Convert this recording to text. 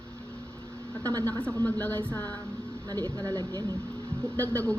Matamad na kasi ako maglagay sa maliit na lalagyan eh. Dagdag.